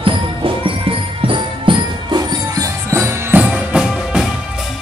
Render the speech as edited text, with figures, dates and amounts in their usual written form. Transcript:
(no speech)